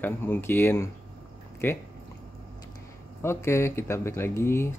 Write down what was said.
Kan mungkin. Oke. Oke, kita back lagi.